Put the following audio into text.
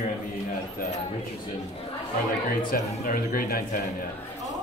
At me at Richardson, or the grade 7, or the grade 9, 10, yeah.